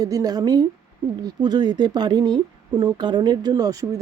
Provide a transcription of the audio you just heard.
সেদিন আমি পুজো দিতে পারিনি কোনো কারণের জন্য, অসুবিধা।